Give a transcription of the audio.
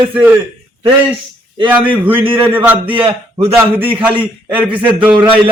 তেইশ এ আমি ভুই নিরে নেবাদ দিয়ে হুদা হুদি খালি এর পিছে দৌড়াইলাম।